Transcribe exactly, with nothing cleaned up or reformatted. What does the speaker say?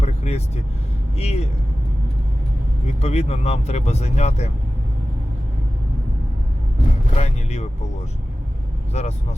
Перехресті. І відповідно нам треба зайняти крайнє ліве положення. Зараз у нас.